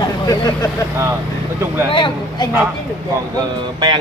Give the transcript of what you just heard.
Nói chung là ăn đó, còn ba.